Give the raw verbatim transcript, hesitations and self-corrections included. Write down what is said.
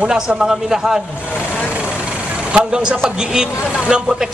Mula sa mga minahan hanggang sa paggiit ng proteksyon.